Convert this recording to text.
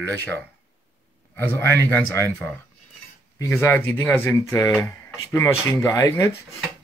Löcher. Also eigentlich ganz einfach. Wie gesagt, die Dinger sind Spülmaschinen geeignet.